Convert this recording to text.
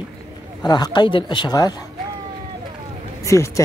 راه قيد الأشغال، فيه.